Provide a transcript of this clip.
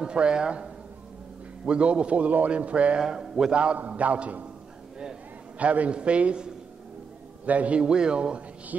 Prayer. We go before the Lord in prayer without doubting, having faith that he will hear.